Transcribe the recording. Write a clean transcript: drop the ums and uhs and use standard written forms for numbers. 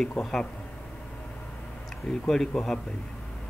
Liko hapa, ilikuwa liko hapa hivi.